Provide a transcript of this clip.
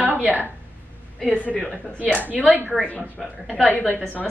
Yeah. Yes, I do like this one. Yeah, you like green. It's much better. I thought you'd like this one.